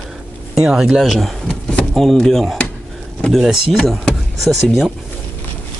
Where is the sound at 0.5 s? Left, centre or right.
Centre.